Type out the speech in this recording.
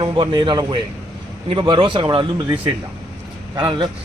പറഞ്ഞ നേരിലാണ് പോയത്. ഇനിയിപ്പോൾ ബറോസ് ഇറങ്ങണം, അതിലും പ്രതീക്ഷയില്ല. കാരണം.